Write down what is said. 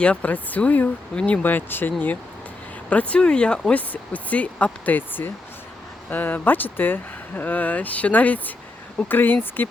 Я працюю в Німеччині. Працюю я ось у цій аптеці. Бачите, що навіть український